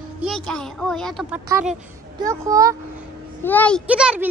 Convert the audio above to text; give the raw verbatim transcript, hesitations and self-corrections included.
ये क्या है? ओ ये तो पत्थर है, देखो ये इधर भी।